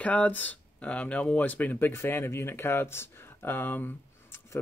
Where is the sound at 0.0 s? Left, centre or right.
Centre.